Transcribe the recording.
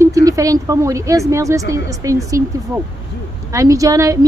Indiferenti pamodi es mesmu es ta insentiva-u. Ami dja na mi.